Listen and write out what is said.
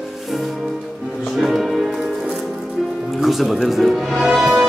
Kako se pa te zdelo?